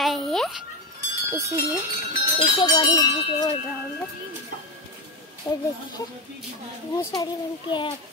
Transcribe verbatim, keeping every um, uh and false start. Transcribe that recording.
है, इसीलिए इसे बड़ी घंटी बोल रहा हूँ मैं। ये देखिए इतनी सारी घंटी है।